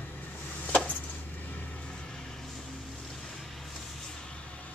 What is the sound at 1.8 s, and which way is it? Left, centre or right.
Vehicle, centre.